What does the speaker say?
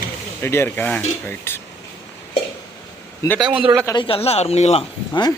ரெடியாக இருக்கா? ரைட். இந்த டைம் வந்துடும்ல கடைக்கு? 6 மணிக்கெல்லாம். ஆ.